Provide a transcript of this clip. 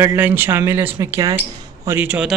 Line शामिल है, इसमें क्या है। और ये 14।